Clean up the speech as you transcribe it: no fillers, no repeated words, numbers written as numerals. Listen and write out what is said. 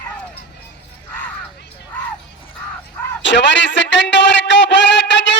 చివరి సెకండ్ వరకు పోరాటం.